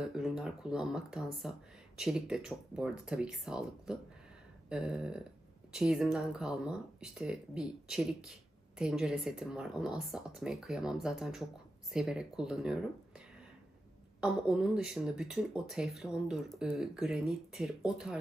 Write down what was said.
Ürünler kullanmaktansa çelik de çok bu arada tabii ki sağlıklı. Çeyizimden kalma işte bir çelik tencere setim var. Onu asla atmaya kıyamam. Zaten çok severek kullanıyorum. Ama onun dışında bütün o teflondur, granittir, o tarz